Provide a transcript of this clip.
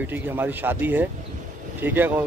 बेटी की हमारी शादी है, ठीक है। और।